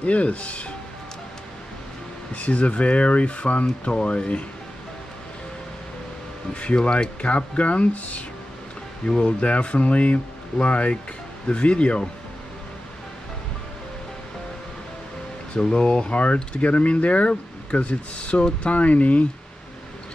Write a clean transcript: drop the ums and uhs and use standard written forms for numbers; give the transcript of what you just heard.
Is. This is a very fun toy. If you like cap guns, you will definitely like the video. It's a little hard to get them in there because it's so tiny.